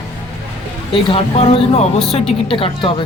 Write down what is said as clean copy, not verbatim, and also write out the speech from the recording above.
এই ঘাট পার হওয়ার জন্য অবশ্যই টিকিটটা কাটতে হবে।